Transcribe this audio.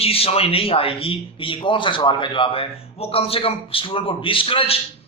चीज़ समझ नहीं आएगी कि ये कौन सा सवाल का जवाब है, वो कम से कम स्टूडेंट को डिस्करेज।